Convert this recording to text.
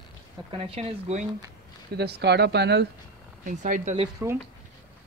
The connection is going to the SCADA panel inside the lift room.